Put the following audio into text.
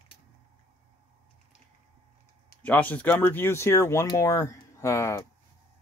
Josh's Gun Reviews here. One more.